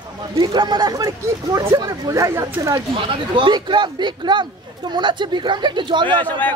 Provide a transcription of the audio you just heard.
বিক্রম মানে একেবারে কি করছে মানে বোঝাই যাচ্ছে না আর কি। বিক্রম বিক্রম, তো মনে হচ্ছে বিক্রমকে একটু জল দেওয়া দরকার।